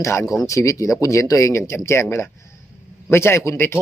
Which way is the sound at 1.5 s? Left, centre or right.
Left.